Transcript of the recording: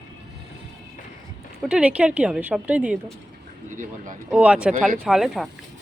ওটা রেখে আর কি হবে, সবটাই দিয়ে দাও। যদি আবার লাগে। ও আচ্ছা, তাহলে থাক।